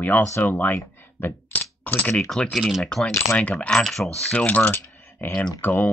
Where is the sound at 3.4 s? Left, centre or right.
Left.